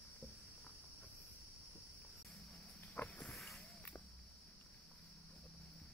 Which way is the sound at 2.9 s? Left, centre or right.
Left.